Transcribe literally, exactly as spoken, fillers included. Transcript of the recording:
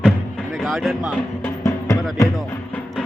અને ગાર્ડનમાં અમારા બહેનો.